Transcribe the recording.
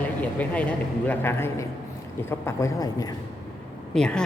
ละเอียดไว้ให้นะ เดี๋ยวผมดูราคาให้เนี่ยนี่เขาปักไว้เท่าไหร่เนี่ย